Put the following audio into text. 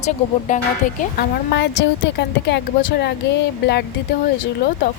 গোবরডাঙ্গা থেকে। আমার মায়ের যেহেতু এখান থেকে 1 বছর আগে ব্লাড দিতে হয়েছিল, তখন।